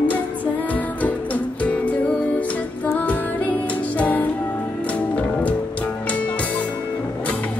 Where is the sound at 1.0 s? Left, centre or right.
Left.